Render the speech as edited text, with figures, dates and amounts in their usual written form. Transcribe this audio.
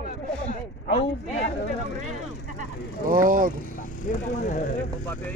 Logo.